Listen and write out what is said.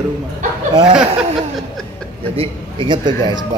Rumah. Jadi inget tuh guys.